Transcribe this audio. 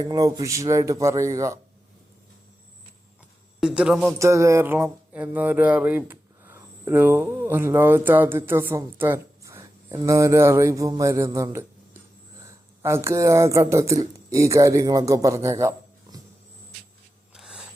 ഒഫീഷ്യലായിട്ട് പറയുക. ദരിദ്രമുക്ത കേരളം എന്നൊരു അറിയിപ്പ്, ഒരു ലോകത്തെ ആദ്യത്തെ സംസ്ഥാനം എന്നൊരു അറിയിപ്പും വരുന്നുണ്ട്. ആ ഘട്ടത്തിൽ ഈ കാര്യങ്ങളൊക്കെ പറഞ്ഞേക്കാം.